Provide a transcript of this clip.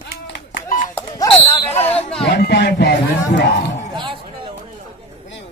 1 point for Venpura.